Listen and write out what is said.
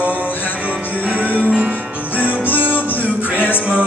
Have a blue, blue, blue, blue Christmas.